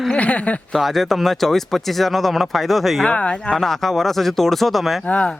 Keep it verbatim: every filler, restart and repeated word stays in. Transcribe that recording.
તો આજે તમને ચોવીસ પચીસ હજારનો તો હમણાં ફાયદો થઈ ગયો હા, હા. અને આખા વર્ષ હજુ તોડશો તમે. હા.